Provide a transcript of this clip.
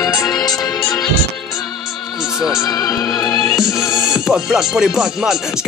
Écoute ça. Pas de blague pour les Batman.